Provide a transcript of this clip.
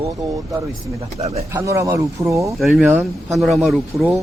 또 따로 있습니다. 그 다음에 파노라마 루프로 열면 파노라마 루프로